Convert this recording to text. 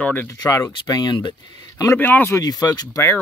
Started to try to expand, but I'm going to be honest with you folks, bare